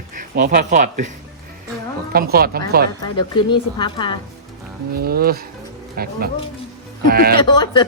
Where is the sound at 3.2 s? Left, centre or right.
Centre.